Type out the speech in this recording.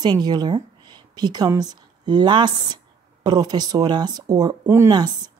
Singular becomes las profesoras or unas.